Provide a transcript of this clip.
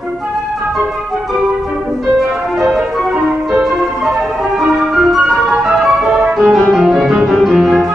(no speech)